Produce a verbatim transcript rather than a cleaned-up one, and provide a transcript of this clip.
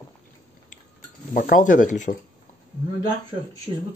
Бокал тебе дать или что? Ну да, що шість.